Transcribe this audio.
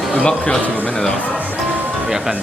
음악회 같은 거 맨날 나갔어. 약간.